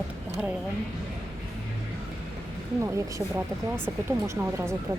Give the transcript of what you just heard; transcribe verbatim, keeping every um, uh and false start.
Гривень. Ну, якщо брати класику, то можна одразу придбати.